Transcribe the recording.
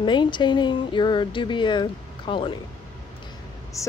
Maintaining your dubia colony.